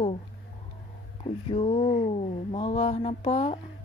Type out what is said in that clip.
Puyo, marah nampak.